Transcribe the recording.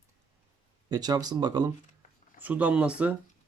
Çarpsın bakalım. Su damlası.